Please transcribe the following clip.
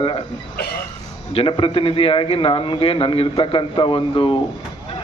ಜನಪ್ರತಿನಿಧಿಯಾಗಿ ನನಗಿರ್ತಕ್ಕಂಥ ಒಂದು.